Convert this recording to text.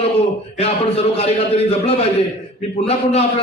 नको, हे आपण सर्व कार्यकर्त्यांनी जपलं पाहिजे. मी पुन्हा पुन्हा आपल्या.